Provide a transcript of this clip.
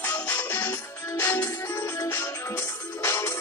(no speech)